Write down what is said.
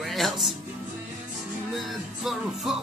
Else.